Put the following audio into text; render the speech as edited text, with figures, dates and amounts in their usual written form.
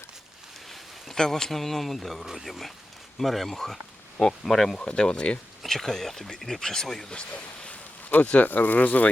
Та в основному, да, вроді би. Маремуха. О, маремуха, де вона є? Чекай, я тобі ліпше свою достану. Оце розовенька.